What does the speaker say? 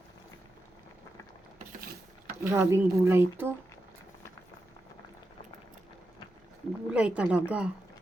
Grabing gulay to. Gulay talaga.